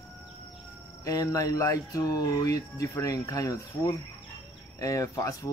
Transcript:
And I like to eat different kind of food, fast food.